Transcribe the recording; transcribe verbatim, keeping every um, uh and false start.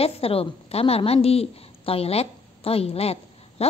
Bathroom, kamar mandi. Toilet, toilet.